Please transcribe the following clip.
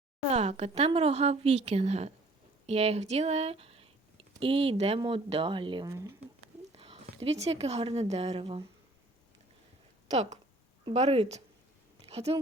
Так, а там рога вікінга. Я їх вділа і йдемо далі. Дивіться, яке гарне дерево. Так, барит. Хатинка.